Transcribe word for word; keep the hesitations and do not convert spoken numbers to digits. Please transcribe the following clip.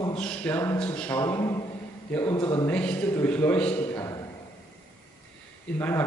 Hoffnungsstern zu schauen, der unsere Nächte durchleuchten kann. In meiner